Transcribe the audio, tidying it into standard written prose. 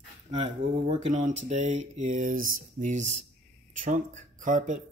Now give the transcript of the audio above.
All right, what we're working on today is these trunk carpet.